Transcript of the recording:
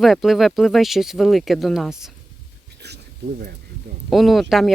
Пливе, пливе, пливе щось велике до нас. Пливе вже, да. Воно там.